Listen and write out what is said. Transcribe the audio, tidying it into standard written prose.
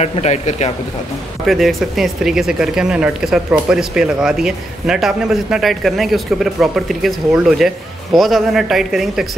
नट में टाइट करके आपको दिखाता हूँ। आप ये देख सकते हैं इस तरीके से करके हमने नट के साथ प्रॉपर इस पर लगा दी है। नट आपने बस इतना टाइट करना है कि उसके ऊपर प्रॉपर तरीके से होल्ड हो जाए। बहुत ज़्यादा नट टाइट करेंगे तो।